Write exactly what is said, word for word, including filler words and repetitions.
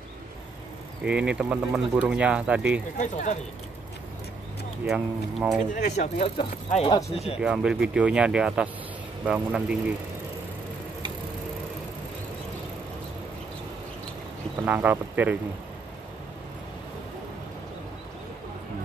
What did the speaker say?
Ini teman-teman burungnya tadi yang mau diambil videonya di atas bangunan tinggi di penangkal petir ini.